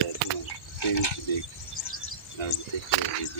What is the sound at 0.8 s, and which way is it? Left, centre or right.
Speech, left.